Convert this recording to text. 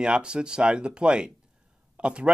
The opposite side of the plate. A thread.